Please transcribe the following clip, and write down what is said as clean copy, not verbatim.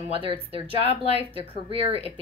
Whether it's their job life, their career, if